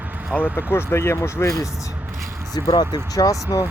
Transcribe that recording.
Але також дає можливість зібрати вчасно.